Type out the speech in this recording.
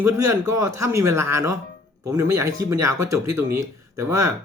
เพื่อนๆก็ถ้ามีเวลาเนาะผมเนี่ยไม่อยากให้คลิปมันยาวก็จบที่ตรงนี้ แต่ว่า